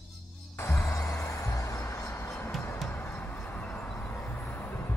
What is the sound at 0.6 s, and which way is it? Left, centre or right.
Music, left.